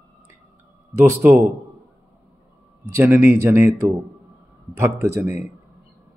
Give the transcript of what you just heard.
दोस्तों, जननी जने तो भक्त जने।